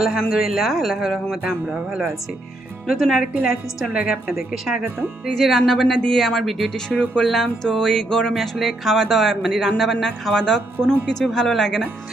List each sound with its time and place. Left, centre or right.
0.0 s speech: centre
3.9 s a woman's voice: centre
4.3 s speech: centre
6.8 s speech: centre
7.2 s speech: centre